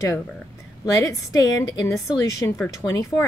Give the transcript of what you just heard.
Over. Let it stand in the solution for 24